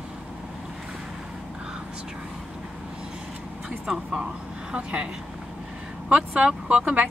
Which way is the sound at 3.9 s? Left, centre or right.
Centre.